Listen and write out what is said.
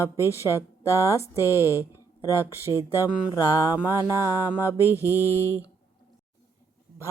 అపి శక్తాస్తే రక్షితం రామనామభిః.